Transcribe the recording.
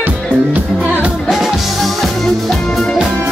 And baby,